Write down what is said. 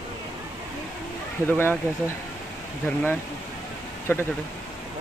ये देखो यहाँ कैसा झरना है, छोटे छोटे।